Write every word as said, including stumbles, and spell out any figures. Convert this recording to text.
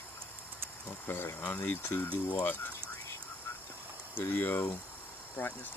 Okay, I need to do what? Video. Brightness.